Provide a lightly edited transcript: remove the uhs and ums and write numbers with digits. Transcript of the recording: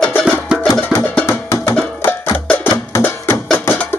(no speech)